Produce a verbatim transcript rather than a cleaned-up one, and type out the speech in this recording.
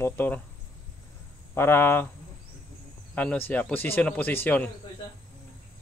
Motor. Para ano siya, posisyon na posisyon.